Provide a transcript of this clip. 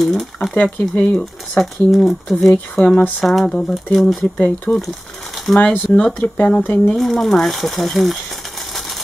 Até aqui veio saquinho, tu vê que foi amassado, ó, bateu no tripé e tudo. Mas no tripé não tem nenhuma marca, tá, gente?